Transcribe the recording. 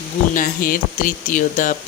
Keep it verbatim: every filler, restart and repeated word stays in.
গুনাহের তৃতীয় ধাপ।